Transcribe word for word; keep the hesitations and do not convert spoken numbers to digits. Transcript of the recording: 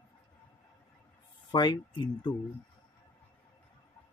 Five into.